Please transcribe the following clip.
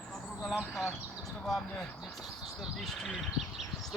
Ta druga lampka kosztowała mnie 40.